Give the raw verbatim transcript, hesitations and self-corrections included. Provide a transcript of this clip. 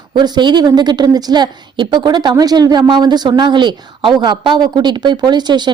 ஒரு செய்தி வந்துகிட்டு இருந்துச்சுல. இப்ப கூட தமிழ்ச்செல்வி அம்மா வந்து சொன்னாங்களே, அவங்க அப்பாவை கூட்டிட்டு போய் போலீஸ் ஸ்டேஷன்.